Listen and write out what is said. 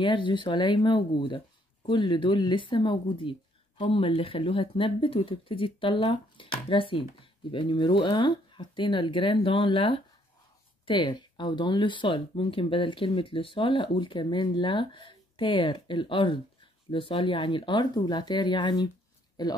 Du soleil موجودة، كل دول لسه موجودين، هم اللي خلوها تنبت وتبتدي تطلع racines. يبقى numéro 1 حطينا ال graine dans la terre أو dans le sol. ممكن بدل كلمة le sol أقول كمان la terre، الأرض. Le sol يعني الأرض و la terre يعني.